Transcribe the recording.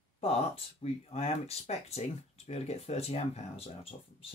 But I am expecting to be able to get 30 amp hours out of them.